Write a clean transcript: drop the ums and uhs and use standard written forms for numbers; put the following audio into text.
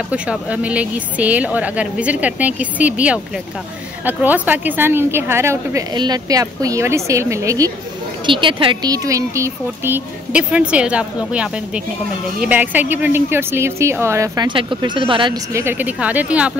आपको शॉप मिलेगी सेल। और अगर विजिट करते हैं किसी भी आउटलेट का अक्रॉस पाकिस्तान, इनके हर आउटलेट पे आपको ये वाली सेल मिलेगी, ठीक है। 30, 20, 40 डिफरेंट सेल्स आप लोगों को यहाँ पे देखने को मिल जाएगी। ये बैक साइड की प्रिंटिंग थी और स्लीव थी, और फ्रंट साइड को फिर से दोबारा डिस्प्ले करके दिखा देती हूँ आप।